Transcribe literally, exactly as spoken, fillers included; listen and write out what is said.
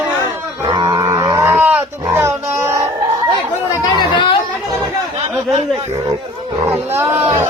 আল্লাহ, তুমি দাও না। আল্লাহ।